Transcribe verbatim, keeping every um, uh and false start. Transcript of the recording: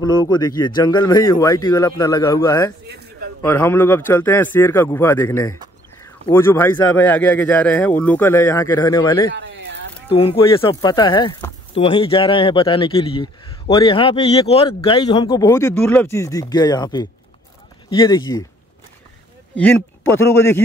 लोगों को देखिए जंगल में ही व्हाइट ईगल अपना लगा हुआ है। और हम लोग अब चलते हैं शेर का गुफा देखने। वो जो भाई साहब है आगे आगे जा रहे हैं, वो लोकल है यहाँ के रहने वाले, तो उनको ये सब पता है, तो वहीं जा रहे हैं बताने के लिए। और यहाँ पे एक और गाइस हमको बहुत ही दुर्लभ चीज़ दिख गया यहाँ पे, ये देखिए इन पत्थरों को देखिए।